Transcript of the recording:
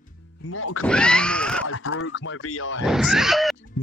Mock me even more that I broke my VR headset.